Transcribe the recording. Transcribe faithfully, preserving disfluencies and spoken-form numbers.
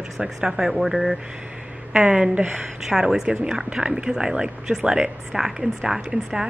Just like stuff I order, and Chad always gives me a hard time because I like just let it stack and stack and stack.